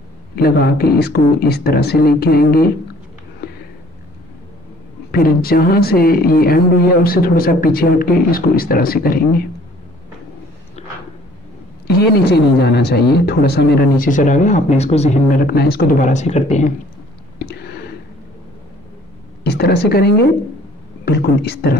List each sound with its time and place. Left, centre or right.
0.4 s speech: left
5.1 s speech: left
10.8 s a sound: left
12.3 s speech: left
17.5 s a sound: left
19.4 s speech: left